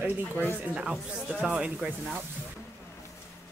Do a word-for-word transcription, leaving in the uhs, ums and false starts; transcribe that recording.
Only grows in the Alps. The flower only grows in the Alps.